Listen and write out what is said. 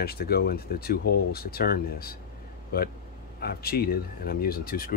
To go into the two holes to turn this, but I've cheated and I'm using two screw.